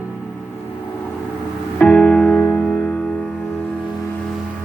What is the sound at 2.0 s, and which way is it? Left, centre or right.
Music, centre.